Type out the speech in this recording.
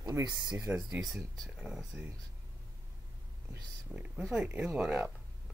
Let me see if that's decent things. Let me see. Wait, where's my Amazon app?